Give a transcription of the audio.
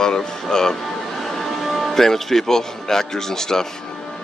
Lot of famous people, actors and stuff.